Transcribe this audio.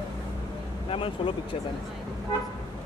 Ma'am, one solo picture, ma'am.